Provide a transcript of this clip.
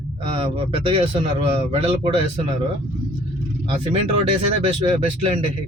పెద్దగా వేస్తున్నారు, వెడల్పు కూడా వేస్తున్నారు. ఆ సిమెంట్ రోడ్ వేసేదే బెస్ట్ లేండి.